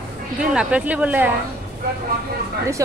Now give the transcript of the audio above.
Gina petli bole.